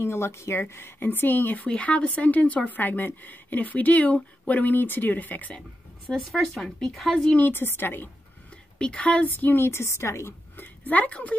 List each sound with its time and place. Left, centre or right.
0.0 s a woman's voice: left
1.7 s speech: left
6.1 s speech: centre
6.9 s speech: centre
7.3 s a woman's voice: left
8.7 s speech: left
9.7 s a woman's voice: left
10.6 s a woman's voice: left